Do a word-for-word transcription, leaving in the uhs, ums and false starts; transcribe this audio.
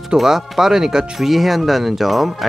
속도가 빠르니까 주의해야 한다는 점.